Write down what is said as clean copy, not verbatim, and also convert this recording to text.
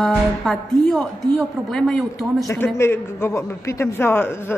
Pa dio problema je u tome što Dakle, pitam za